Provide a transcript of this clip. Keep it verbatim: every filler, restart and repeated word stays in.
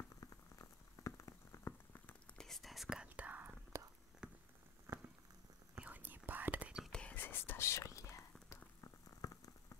Ti stai scaldando e ogni parte di te si sta sciogliendo.